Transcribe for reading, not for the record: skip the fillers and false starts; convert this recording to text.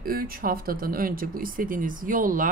3 haftadan önce bu istediğiniz yollar.